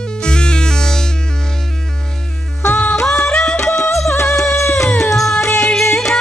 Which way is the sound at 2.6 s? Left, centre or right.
Left.